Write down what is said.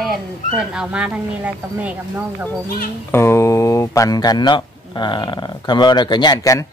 ເພິ່ນເອົາມາທາງນີ້ແລ້ວ ກັບແມ່ກັບນ້ອງກໍບໍ່ມີ. ໂອ້ ປັນກັນເນາະ. ຄັນວ່າແລ້ວກໍຍາດກັນ.